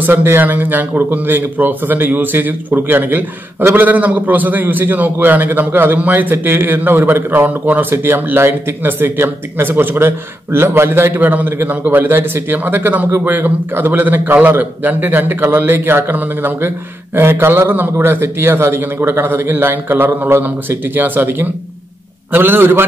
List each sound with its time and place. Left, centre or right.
0.0 s a man's voice: right
7.9 s a man's voice: right